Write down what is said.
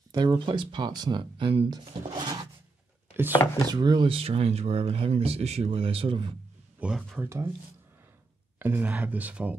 They replaced parts in it, and it's really strange where I've been having this issue where they sort of work for a day and then they have this fault.